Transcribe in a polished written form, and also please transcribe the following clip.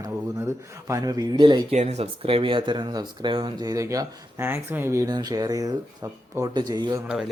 പോകുന്നത്. അപ്പോൾ അതിന് വീഡിയോ ലൈക്ക് ചെയ്യാനും സബ്സ്ക്രൈബ് ചെയ്യാത്തവരൊന്ന് സബ്സ്ക്രൈബ് ചെയ്തേക്കുക. മാക്സിമം ഈ വീഡിയോ ഷെയർ ചെയ്ത് സപ്പോർട്ട് ചെയ്യുക. നിങ്ങളുടെ വലിയ.